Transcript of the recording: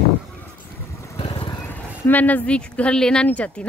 मैं नज़दीक घर लेना नहीं चाहती ना।